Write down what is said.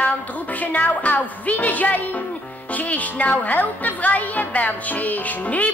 Roept ze nou auf Wiedersehen. Ze is nou heel tevreden, want ze is nu.